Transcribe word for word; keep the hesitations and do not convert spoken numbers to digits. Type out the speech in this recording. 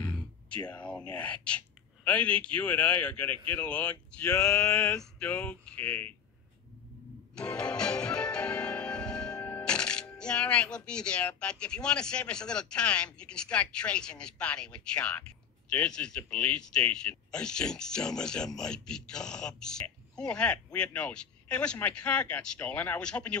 Down at. I think you and I are gonna get along just okay. Yeah, all right, we'll be there, but if you want to save us a little time, you can start tracing his body with chalk. This is the police station. I think some of them might be cops. Cool hat, weird nose. Hey, listen, my car got stolen. I was hoping you.